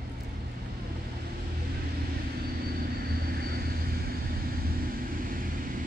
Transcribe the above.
(no speech)